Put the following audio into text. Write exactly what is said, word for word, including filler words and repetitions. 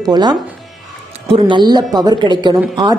போகலாம். ஒரு நல்ல பவர் கிடைக்கணும்.